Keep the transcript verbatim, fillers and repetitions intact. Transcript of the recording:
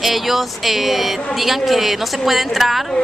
Ellos eh, digan que no se puede entrar.